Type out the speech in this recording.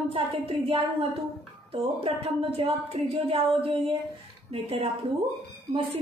સાથે ત્રીજાનું હતું, તો પ્રથમનો જવાબ ત્રીજો જ આવવો જોઈએ, નહીતર આપણું મશીન.